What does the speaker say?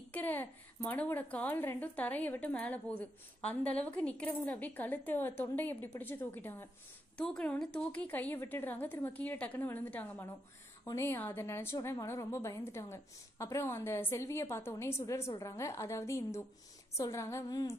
நிற்கிற மனோவோட கால் ரெண்டும் தரையை விட்டு மேலே போகுது. அந்த அளவுக்கு நிற்கிறவங்களை அப்படியே கழுத்தை தொண்டை எப்படி பிடிச்சி தூக்கிட்டாங்க. தூக்கின உடனே தூக்கி கையை விட்டுடுறாங்க. திரும்ப கீழே டக்குன்னு விழுந்துட்டாங்க மனோ. உடனே அதை நினச்ச உடனே மனோ ரொம்ப பயந்துட்டாங்க. அப்புறம் அந்த செல்வியை பார்த்த உடனே சுடர் சொல்கிறாங்க, அதாவது இந்து சொல்கிறாங்க,